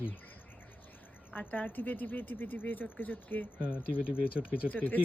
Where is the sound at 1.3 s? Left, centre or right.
Left.